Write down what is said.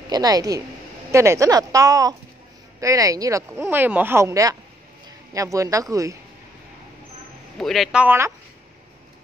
Cái này thì cây này rất là to. Cây này như là cũng mây màu hồng đấy ạ. Nhà vườn ta gửi. Bụi này to lắm.